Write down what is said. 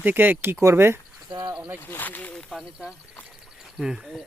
থেকে কি করবে? এটা অনেক দূর থেকে এই পানিটা।